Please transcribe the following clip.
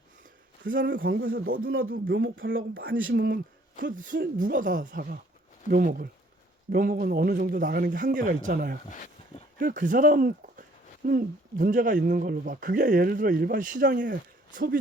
그 사람이 광고에서 너도 나도 묘목 팔라고 많이 심으면 누가 다 사가 묘목을. 묘목은 어느 정도 나가는 게 한계가 있잖아요. 그래서 그 사람은 문제가 있는 걸로 봐. 그게 예를 들어 일반 시장에 소비.